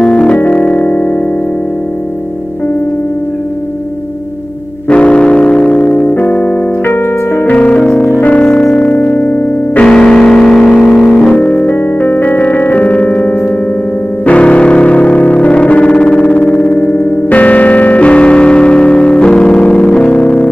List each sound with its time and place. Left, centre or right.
0.0 s music: centre
4.8 s keyboard: centre; by 7.5 s left
7.5 s music: centre
8.9 s music: left
9.8 s music: centre
11.3 s music: left
16.0 s synthesizer: centre
16.6 s music: left